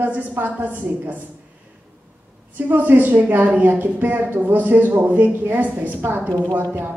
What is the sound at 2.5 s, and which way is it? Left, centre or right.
Speech, right.